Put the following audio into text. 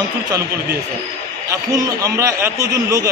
ভাঙচুর চালু করে দিয়েছে। এখন আমরা এতজন লোক।